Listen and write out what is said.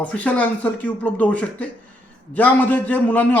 Official answer की उपलब्ध होऊ शकते, ज्यामध्ये जे मुलांनी.